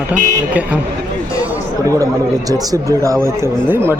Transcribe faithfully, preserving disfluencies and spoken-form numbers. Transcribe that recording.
Okay. ఇప్పుడు కూడా మనకు జెర్సీ బ్రీడ్ ఆవు అయితే ఉంది. మరి.